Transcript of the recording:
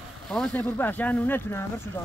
خامس پر بخش، یعنی نتونه، برشو.